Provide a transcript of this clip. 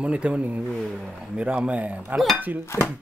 Demen nih, kameramen, anak kecil.